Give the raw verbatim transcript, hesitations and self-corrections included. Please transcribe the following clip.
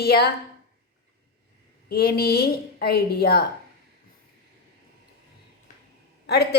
Any idea? அடுத்து.